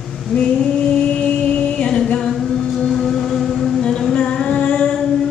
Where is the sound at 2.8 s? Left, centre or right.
Centre.